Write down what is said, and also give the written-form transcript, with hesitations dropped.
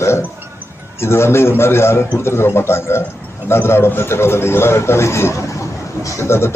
இதுவரையிலும் இது மாதிரி யாரும் கொடுத்துருக்க மாட்டாங்க. அண்ணா திராவிட முன்னேற்ற கழகத்தில் ரெட்டலைக்கு கிட்டத்தட்ட.